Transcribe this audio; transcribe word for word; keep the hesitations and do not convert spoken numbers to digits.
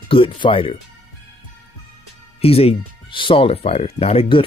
good fighter. He's a solid fighter, not a good